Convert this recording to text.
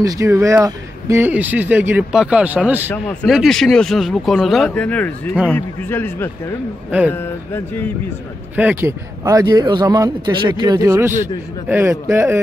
Gibi veya bir siz de girip bakarsanız Tamam, ne düşünüyorsunuz bu konuda? Sonra deneriz. İyi bir güzel hizmetlerim. Evet. Bence iyi bir hizmet. Peki. Hadi o zaman teşekkür ediyoruz. Teşekkür ederiz. Evet. Ve